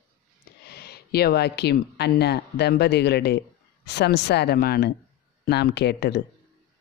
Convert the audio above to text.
Joachim അന്ന ദമ്പതികളുടെ സംസാരമാണ് നാം കേട്ടത്.